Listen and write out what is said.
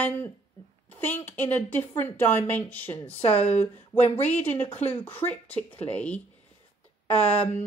think in a different dimension. So when reading a clue cryptically,